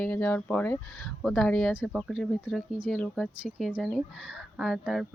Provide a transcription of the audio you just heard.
যাওয়ার পরে ও দাঁড়িয়ে আছে, পকেটের ভিতরে কি যে লুকাচ্ছে কে জানে। আর তারপর।